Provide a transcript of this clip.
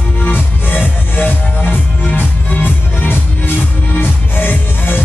Yeah, yeah. Hey, hey.